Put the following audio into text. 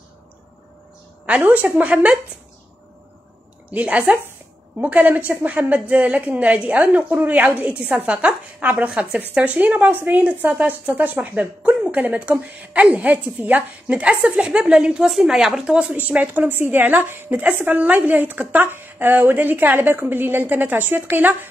الو شيف محمد، للأسف مكالمة شيف محمد لكن رديئة، نقولوا له يعاود الاتصال فقط عبر الخط 026 74 19 19. مرحبا بكل مكالماتكم الهاتفية. نتأسف لحبابنا اللي متواصلين معايا عبر التواصل الاجتماعي، تقول لهم سيدي على نتأسف على ال live اللي يتقطع، وذلك على بالكم باللي الإنترنت شوية ثقيلة.